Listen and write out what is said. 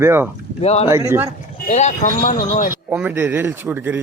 બેહો. એટલે ખમવાનું ન હોય. Comedy reel shoot કરી.